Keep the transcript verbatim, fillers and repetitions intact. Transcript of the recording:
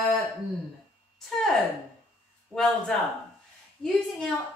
N. Turn. Well done. Using our